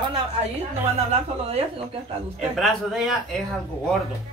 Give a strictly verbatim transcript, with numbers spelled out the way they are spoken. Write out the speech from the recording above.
Ahí no van a hablar solo de ella, sino que hasta de usted. El brazo de ella es algo gordo.